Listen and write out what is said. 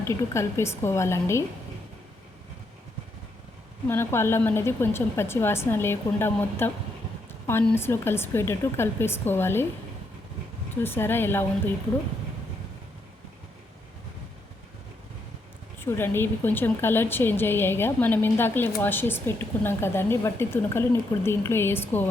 అటు ఇటు కలిపేసుకోవాలండి. మనకు అల్లం అనేది కొంచెం పచ్చి వాసన లేకుండా మొత్తం ఆనియన్స్లో కలిసిపోయేటట్టు కలిపేసుకోవాలి. చూసారా ఎలా ఉందో ఇప్పుడు చూడండి. ఇవి కొంచెం కలర్ చేంజ్ అయ్యాయిగా. మనం ఇందాకలే వాష్ చేసి పెట్టుకున్నాం కదండి వట్టి తునకలు, ఇప్పుడు దీంట్లో వేసుకోవాలి.